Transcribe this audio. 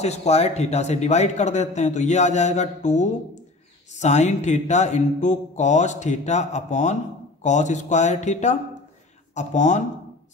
Square theta से divide कर देते हैं, तो ये आ जाएगा 2 sine theta into cos theta upon cos square theta upon।